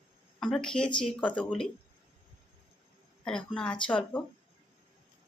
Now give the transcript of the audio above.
আমরা খেয়েছি কতগুলি, আর এখনও আছে অল্প।